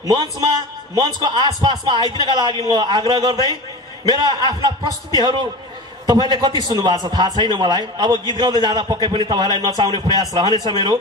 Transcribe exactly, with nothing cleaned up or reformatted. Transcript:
मञ्चमा, मञ्चको आसपासमा आइदिनका लागि म आग्रह गर्दै मेरा आफ्ना प्रस्तुतिहरू तपाईले कति सुन्नुभएको छ थाहा छैन मलाई। अब गीत गाउँदै जाँदा पक्कै पनि तपाईलाई नचाउने प्रयास रहनेछ मेरो।